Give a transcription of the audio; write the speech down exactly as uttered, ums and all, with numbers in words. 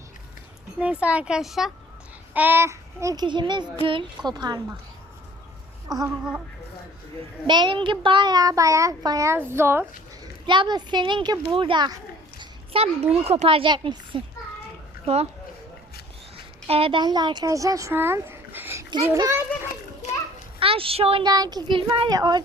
Neyse arkadaşlar. Ee, ilk işimiz gül koparma. Benimki baya baya baya zor. Abla seninki burada. Sen bunu koparacakmışsın. Bu. Ee, ben de arkadaşlar şu an gidiyorum. Ay şuradaki gül var ya orada.